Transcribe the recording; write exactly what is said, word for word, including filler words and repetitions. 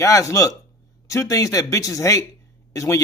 Guys, look, two things that bitches hate is when you